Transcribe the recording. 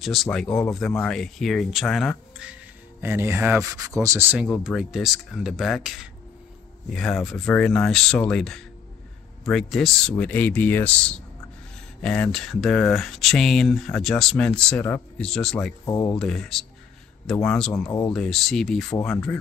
Just like all of them are here in China. And you have, of course, a single brake disc in the back. You have a very nice solid brake disc with ABS, and the chain adjustment setup is just like all the ones on all the CB400